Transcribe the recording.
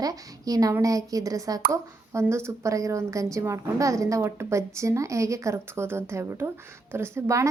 ಈ ನವಣೆ ಅಕ್ಕಿ ಇದ್ದರೆ ಸಾಕು, ಒಂದು ಸೂಪರಾಗಿರೋ ಒಂದು ಗಂಜಿ ಮಾಡಿಕೊಂಡು ಅದರಿಂದ ಒಟ್ಟು ಬಜ್ಜಿನ ಹೇಗೆ ಕರಗಿಸ್ಬೋದು ಅಂತ ಹೇಳ್ಬಿಟ್ಟು ತೋರಿಸ್ತೀವಿ. ಬಾಣ.